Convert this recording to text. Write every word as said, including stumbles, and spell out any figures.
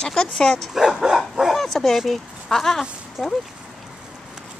A good sit. That's a baby. Ah, ah, there we go.